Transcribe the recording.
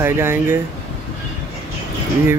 जाएंगे। ये।